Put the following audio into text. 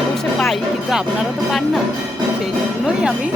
বসে পাই, কিন্তু আপনারা তো পান না, সেই জন্যই আমি।